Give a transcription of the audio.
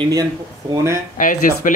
Indian phone है, as display.